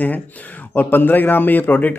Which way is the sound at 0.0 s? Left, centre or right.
Left.